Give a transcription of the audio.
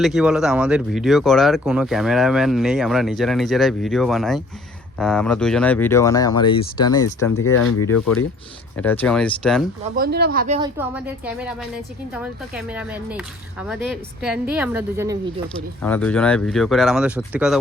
কি বলতো, আমাদের ভিডিও করার কোনো ক্যামেরাম্যান নেই, আমরা নিজেরা নিজেরাই ভিডিও বানাই। আমরা দুজনাই ভিডিও বানাই। আমার এই স্ট্যান্ড থেকেই আমি ভিডিও করি। এটা হচ্ছে আমার স্ট্যান্ড। বন্ধুরা ভাবে হয়তো আমাদের ক্যামেরাম্যান আছে, কিন্তু আমাদের তো ক্যামেরাম্যান নেই, আমাদের স্ট্যান্ডেই আমরা দুজনে ভিডিও করি। আমরা দুজনাই ভিডিও করি। আর আমাদের সত্যি কথা।